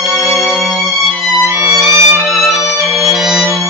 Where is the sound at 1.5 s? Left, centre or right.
Right.